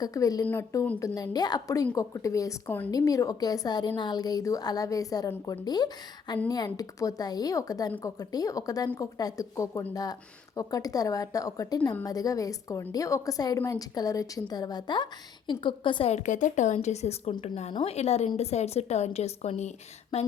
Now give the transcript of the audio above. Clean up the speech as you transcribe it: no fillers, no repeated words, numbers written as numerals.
పక్కకు వెళ్ళినట్టు ఉంటుందండి. అప్పుడు ఇంకొకటి వేసుకోండి. మీరు ఒకేసారి 4-5 అలా వేశారనుకోండి అన్నీ అంటుకుపోతాయి. ఒకదానికొకటి ఒకదానికొకటి అతుక్కోకుండా ఒకటి తర్వాత ఒకటి నెమ్మదిగా వేసుకోండి. ఒక సైడ్ మంచి కలర్ వచ్చిన తర్వాత ఇంకొక సైడ్కి అయితే టర్న్ చేసేసుకుంటున్నాను. ఇలా రెండు సైడ్స్ టర్న్ చేసుకొని మంచి.